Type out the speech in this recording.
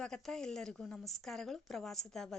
ಸ್ವಾಗತ ಎಲ್ಲರಿಗೂ ನಮಸ್ಕಾರಗಳು. ಪ್ರವಾಸದ.